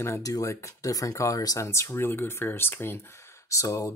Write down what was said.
Gonna do like different colors, and it's really good for your screen. So I'll